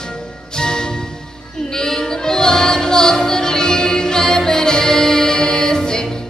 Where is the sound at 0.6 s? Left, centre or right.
Left.